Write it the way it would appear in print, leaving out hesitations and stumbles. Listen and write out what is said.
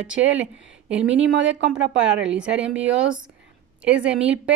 DHL. El mínimo de compra para realizar envíos es de 1,000 pesos.